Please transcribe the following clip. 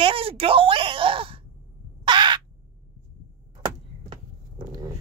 Is going. Ah!